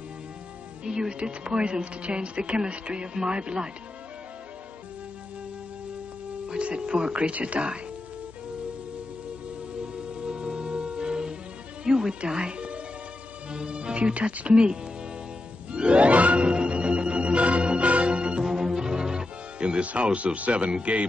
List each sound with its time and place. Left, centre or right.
0.8 s speech: right
6.6 s speech: right
7.3 s music: right
9.9 s music: right
11.8 s speech: right
12.3 s music: right
13.5 s speech: right
15.7 s speech: right
16.1 s music: right
16.4 s music: right
18.4 s music: centre; by 19.9 s right
20.3 s music: right